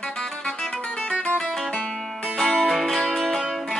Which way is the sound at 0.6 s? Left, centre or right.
Centre.